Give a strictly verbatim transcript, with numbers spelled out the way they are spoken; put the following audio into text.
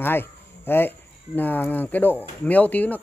Hay. Đấy, là cái độ méo tí nó.